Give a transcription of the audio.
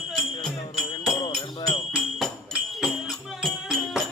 ஒரு 80 ரூபா வரும், 80,000 வரும்.